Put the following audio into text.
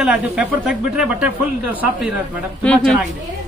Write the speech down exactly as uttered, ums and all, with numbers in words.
ಅದು ಪೇಪರ್ ತೆಗ್ದ್ಬಿಟ್ರೆ ಬಟ್ಟೆ full soft ಇರುತ್ತೆ ಮೇಡಮ್, ತುಂಬಾ ಚೆನ್ನಾಗಿದೆ.